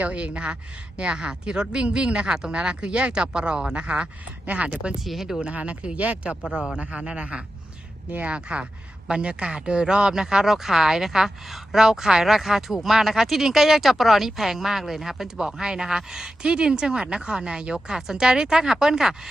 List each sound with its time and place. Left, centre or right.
0.0 s speech: right
4.4 s speech: right
4.9 s speech: centre
5.4 s speech: right; by 19.3 s centre